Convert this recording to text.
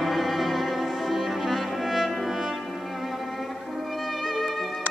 (no speech)